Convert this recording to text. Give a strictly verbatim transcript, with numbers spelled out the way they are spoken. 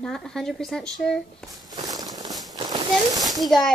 Not one hundred percent sure. Then we got